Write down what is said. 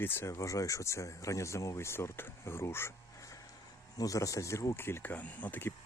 Це вважаю, що це ранньозимовий сорт груш. Ну, зараз я зірву кілька. Ну, такі.